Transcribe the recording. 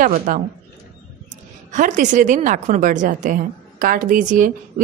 बताऊं। हर तीसरे दिन नाखून बढ़ जाते हैं, काट दीजिए।